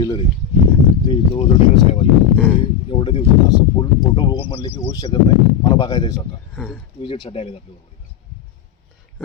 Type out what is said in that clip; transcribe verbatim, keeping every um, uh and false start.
Dealer आहे ते इथं ओझरडेकर साहेब आले. ते एवढ्या दिवसात असं फुल फोटो बघून म्हणले की होऊच शकत नाही, मला बघायचं आहे स्वतः. विजिटसाठी आले आपल्याबरोबर.